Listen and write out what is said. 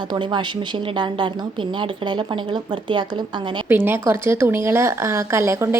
തുണി വാഷിംഗ് മെഷീനിൽ ഇടാനുണ്ടായിരുന്നു. പിന്നെ അടുക്കളയിലെ പണികളും വൃത്തിയാക്കലും അങ്ങനെ. പിന്നെ കുറച്ച് തുണികൾ കല്ലേ കൊണ്ട്.